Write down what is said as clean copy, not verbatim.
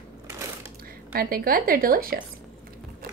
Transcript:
Aren't they good? They're delicious.